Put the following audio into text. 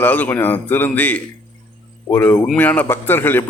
கொஞ்சம் திருந்தி ஒரு உண்மையான பக்தர்கள் எப்படி.